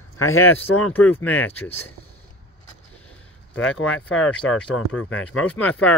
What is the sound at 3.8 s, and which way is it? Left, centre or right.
Speech, centre.